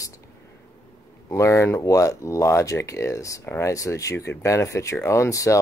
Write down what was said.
Learn what logic is, all right, so that you could benefit your own self.